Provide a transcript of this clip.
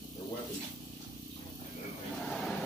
They're weapons, and they're dangerous.